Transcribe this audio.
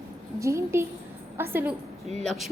ఏంటి అసలు లక్ష్మి?